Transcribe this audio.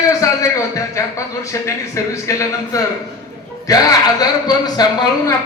दिवस आजारी होत्या. 4-5 वर्ष त्यांनी सर्व्हिस केल्यानंतर त्या आजारपण सांभाळून.